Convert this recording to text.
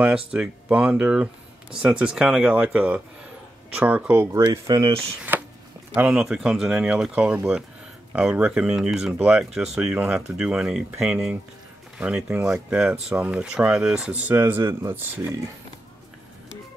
PlasticBonder. Since it's kind of got like a charcoal gray finish, I don't know if it comes in any other color, but I would recommend using black just so you don't have to do any painting or anything like that. So I'm going to try this. It says it, let's see.